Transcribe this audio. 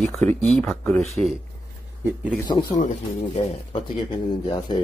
이 밥그릇이 이렇게 썽썽하게 생긴 게 어떻게 변했는지 아세요?